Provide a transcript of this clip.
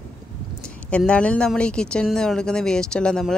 എന്നാലും നമ്മൾ ഈ കിച്ചണിൽ നിന്ന് കൊടുക്കുന്ന വേസ്റ്റെല്ലാം നമ്മൾ